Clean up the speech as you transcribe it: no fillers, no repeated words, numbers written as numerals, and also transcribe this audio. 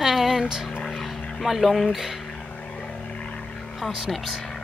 And my long parsnips.